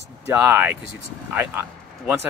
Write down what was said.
Die, because once I